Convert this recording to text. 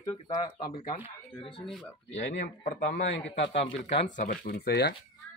Itu kita tampilkan. Dari sini, Pak. Ya, ini yang pertama yang kita tampilkan sahabat bonsai ya.